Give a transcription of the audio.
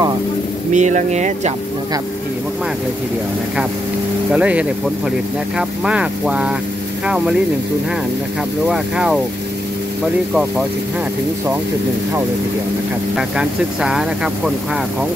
มีระแงะจับนะครับถี่มากๆเลยทีเดียวนะครับ ก็เลยเห็นผลผลิตนะครับมากกว่าข้าวมะลิ 105 นะครับหรือว่าข้าว มะลิกข15 ถึง 2.1 เท่าเลยทีเดียวนะครับจากการศึกษานะครับค้นคว้าของ